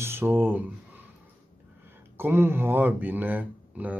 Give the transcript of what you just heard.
Sou como um hobby, né?